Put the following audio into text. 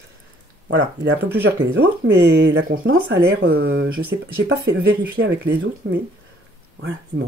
Voilà, il est un peu plus cher que les autres, mais la contenance a l'air, je sais pas, j'ai pas fait vérifier avec les autres, mais voilà, il